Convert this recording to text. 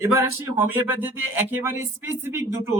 এবার আসি হোমিওপ্যাথিতে একেবারে স্পেসিফিক দুটো।